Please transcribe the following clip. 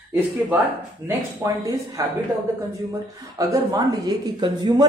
इसके बाद next point is habit of the consumer. अगर मान लीजिए कि कंज्यूमर